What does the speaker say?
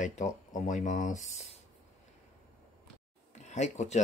いと思います。はい、こちら。